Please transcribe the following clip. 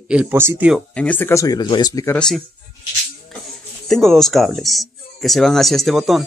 El positivo, en este caso yo les voy a explicar así. Tengo dos cables que se van hacia este botón.